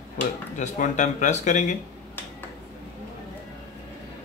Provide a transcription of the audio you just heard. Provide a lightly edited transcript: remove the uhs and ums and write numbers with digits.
Just one time press करेंगे।